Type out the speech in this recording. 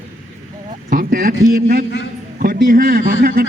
ของแต่ละทีมครับ คนที่ 5 ของท่ากัน